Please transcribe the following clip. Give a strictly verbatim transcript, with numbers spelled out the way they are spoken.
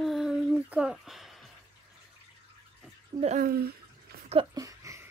Um, we've got, um, we've got.